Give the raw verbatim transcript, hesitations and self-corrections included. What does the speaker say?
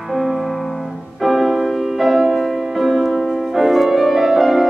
(no speech)